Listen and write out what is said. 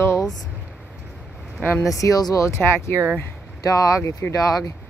The seals will attack your dog if your dog